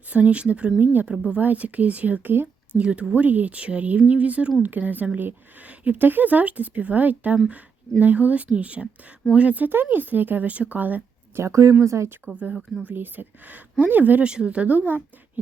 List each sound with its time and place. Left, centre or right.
0.1 s speech: right
1.4 s speech: right
2.2 s speech: right
2.7 s speech: right
9.6 s speech: right
10.5 s speech: right
11.3 s speech: right
12.2 s speech: right
12.9 s speech: right
14.2 s speech: right
14.7 s speech: right